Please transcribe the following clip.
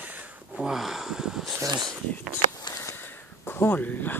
Wow, så här ser det ut. Kolla!